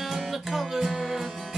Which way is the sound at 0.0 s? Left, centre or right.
Centre.